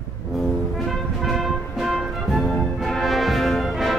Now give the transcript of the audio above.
(no speech)